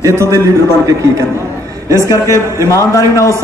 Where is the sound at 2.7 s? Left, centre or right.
Left.